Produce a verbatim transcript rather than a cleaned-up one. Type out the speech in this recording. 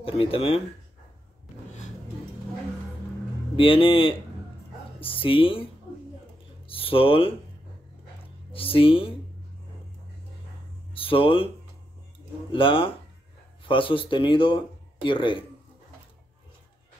Permítame. Viene si, sol, si, sol, la, fa sostenido y re.